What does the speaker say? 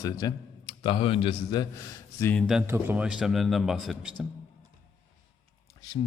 Bahsedeceğim. Daha önce size zihinden toplama işlemlerinden bahsetmiştim. Şimdi